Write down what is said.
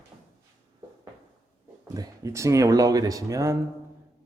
네, 2층에 올라오게 되시면